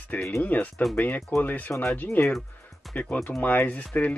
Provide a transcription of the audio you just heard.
Estrelinhas também é colecionar dinheiro, porque quanto mais estrelinhas